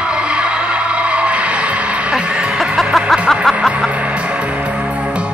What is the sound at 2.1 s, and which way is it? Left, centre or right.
Music, centre.